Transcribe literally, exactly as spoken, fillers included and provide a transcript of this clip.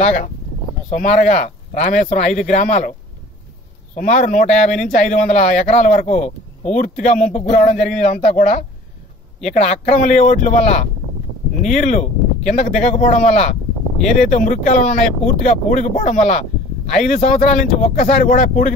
సుమారుగా రామేశ్వరం ఐదు గ్రామాలు సుమారు నూట యాభై నుంచి ఐదు వందల ఎకరాల వరకు పూర్తిగా ముంపుకు గురవడం జరిగింది. ఇదంతా కూడా ఇక్కడ అక్రమ లేఅవుట్ల వల్ల నీళ్లు కిందకు దిగకపోవడం వల్ల ఏదైతే మురికాలు ఉన్నాయో పూర్తిగా పూడికిపోవడం వల్ల ఐదు సంవత్సరాల నుంచి ఒక్కసారి కూడా పూడికి.